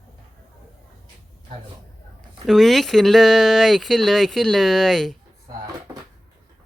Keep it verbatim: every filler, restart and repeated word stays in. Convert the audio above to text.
ใช่หรอ อุ้ยขึ้นเลยขึ้นเลยขึ้นเลย สาม